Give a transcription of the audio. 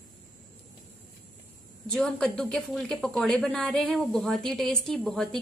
जो हम कद्दू के फूल के पकौड़े बना रहे हैं वो बहुत ही टेस्टी, बहुत ही